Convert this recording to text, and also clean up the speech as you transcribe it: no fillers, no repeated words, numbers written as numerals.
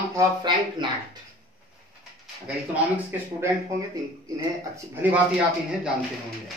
था Frank night. अगर economics के स्टूडेंट होंगे तो इन्हें अच्छी भली भांति आप इन्हें जानते होंगे।